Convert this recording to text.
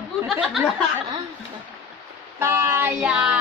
Taya.